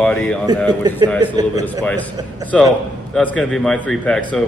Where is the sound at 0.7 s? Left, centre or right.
Centre.